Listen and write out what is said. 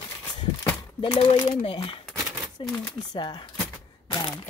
Dalawa yan eh. Saan yung isa? Yan.